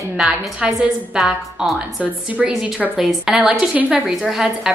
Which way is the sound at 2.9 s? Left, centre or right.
Centre.